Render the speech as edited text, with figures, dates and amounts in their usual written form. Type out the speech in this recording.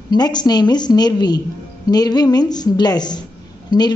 Next name is Nirvi. Nirvi means bless.